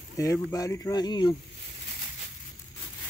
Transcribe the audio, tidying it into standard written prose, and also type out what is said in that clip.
Everybody try him.